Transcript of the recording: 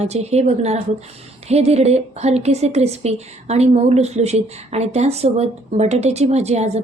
हे बघणार आहोत. हे धिरडे हलकेसे क्रिस्पी आणि मऊ लुसलुशीत आणि त्याचसोबत बटाट्याची भाजी आज.